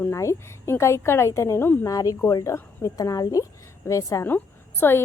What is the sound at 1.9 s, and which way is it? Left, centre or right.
A woman's voice, left.